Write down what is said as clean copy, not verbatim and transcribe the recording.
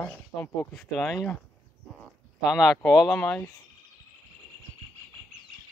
Tá um pouco estranho. Tá na cola, mas.